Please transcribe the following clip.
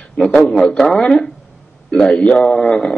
Mà có một hồi có đó là do.